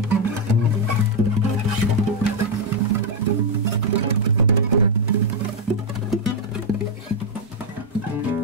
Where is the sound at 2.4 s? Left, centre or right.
Right.